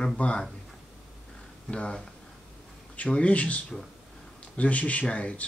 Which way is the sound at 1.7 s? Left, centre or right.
Left.